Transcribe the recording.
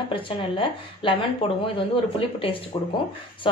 பிரச்சனை இல்லை, லெமன் போடுவோம். இது வந்து ஒரு புளிப்பு டேஸ்ட் கொடுக்கும். ஸோ.